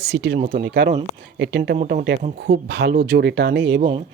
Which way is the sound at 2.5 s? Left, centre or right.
Right.